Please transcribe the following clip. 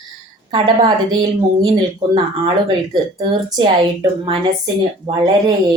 കടബാധ്യതയിൽ മുങ്ങി നിൽക്കുന്ന ആളുകൾക്ക് തീർച്ചയായിട്ടും മനസ്സിന് വളരെയേറെ.